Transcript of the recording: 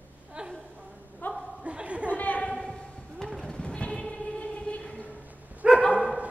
Hop.